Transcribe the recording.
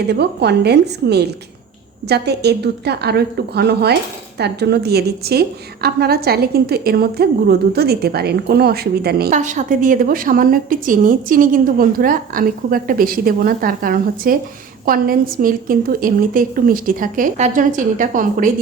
দেবো condense milk, যাতে এই দুধটা আরও একটু ঘন হয় তার জন্য দিয়ে দিচ্ছি। আপনারা চাইলে কিন্তু এর মধ্যে গুঁড়ো দুধও দিতে পারেন, কোনো অসুবিধা নেই। তার সাথে দিয়ে দেবো সামান্য একটি চিনি। চিনি কিন্তু বন্ধুরা আমি খুব একটা বেশি দেবো না, তার কারণ হচ্ছে কনডেন্স মিল্ক কিন্তু এমনিতে একটু মিষ্টি থাকে, তার জন্য চিনিটা কম করেই।